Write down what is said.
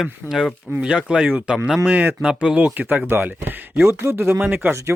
Я клею там на мед, на пилок і так далі. І от люди до мене кажуть: